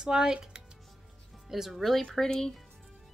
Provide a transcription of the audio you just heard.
Like, it is really pretty.